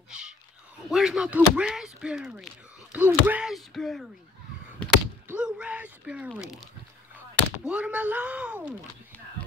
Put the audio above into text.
Where's my blue raspberry? Blue raspberry. Blue raspberry. Watermelon.